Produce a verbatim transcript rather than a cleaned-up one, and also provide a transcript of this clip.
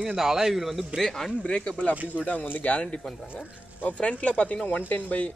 இந்த alloy wheel வந்து பிரே unbreakable அப்படின்னு சொல்லிட்டு அவங்க வந்து கேரண்டி பண்ணுறாங்க. ஃப்ரண்ட்டில் பார்த்தீங்கன்னா one ten by.